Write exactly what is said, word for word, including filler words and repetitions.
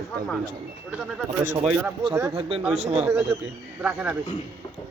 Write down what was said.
আসবো ইনশাল্লাহ। আপনারা সবাই সাথে থাকবেন, ওই সময় আপনাদেরকে রাখে না বেশি।